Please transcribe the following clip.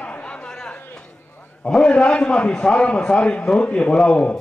હવે રાજમાંથી સારામાં સારી નૃત્ય બોલાવો.